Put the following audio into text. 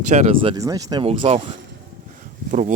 Через залізничний вокзал.